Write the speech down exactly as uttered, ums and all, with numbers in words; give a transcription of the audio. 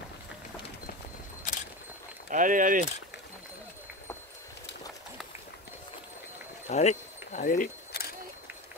Allez, allez. Allez, allez, allez.